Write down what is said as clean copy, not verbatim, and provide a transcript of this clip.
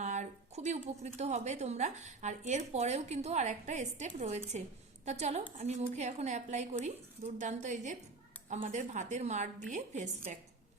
আর খুবই উপকৃত হবে তোমরা। আর এর পরেও কিন্তু আর একটা স্টেপ রয়েছে। তা চলো আমি মুখে এখন অ্যাপ্লাই করি দুর্দান্ত এই যে আমাদের ভাতের মাড় দিয়ে ফেস প্যাক।